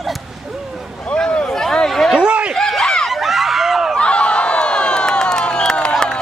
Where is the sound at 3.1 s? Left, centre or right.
Centre.